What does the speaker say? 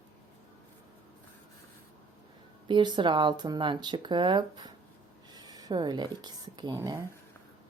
Bir sıra altından çıkıp şöyle iki sık iğne.